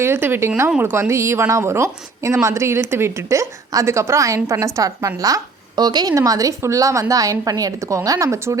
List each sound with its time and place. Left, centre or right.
0.0 s a woman's voice: right
6.1 s a woman's voice: right